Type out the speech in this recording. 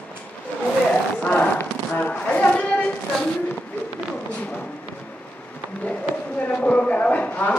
Ayi, a minɛ dɛ.